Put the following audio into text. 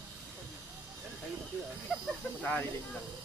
Matahari dia bilang.